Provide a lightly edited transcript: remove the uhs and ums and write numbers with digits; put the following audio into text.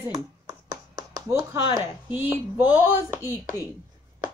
वो खा रहा है, he was eating.